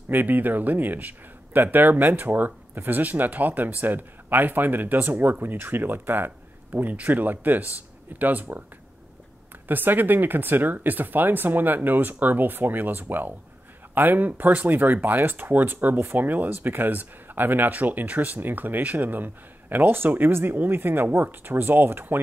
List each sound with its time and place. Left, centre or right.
0.1 s a man's voice: right
9.7 s a man's voice: right